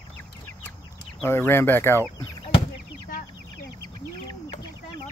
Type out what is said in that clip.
Oh, it ran back out. Okay, here, keep that. Here, you get them up.